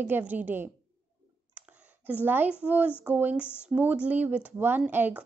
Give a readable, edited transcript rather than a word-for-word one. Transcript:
Every day. His life was going smoothly with one egg.